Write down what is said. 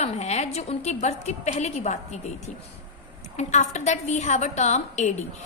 है जो उनकी बर्थ के पहले की बात की गई थी। And after that we have a term AD.